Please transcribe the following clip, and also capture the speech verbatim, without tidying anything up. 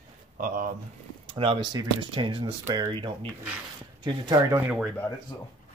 Um, and obviously, if you're just changing the spare, you don't need to change the tire, you don't need to worry about it. So.